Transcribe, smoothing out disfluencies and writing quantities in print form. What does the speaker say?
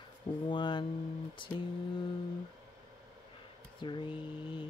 1, 2, 3.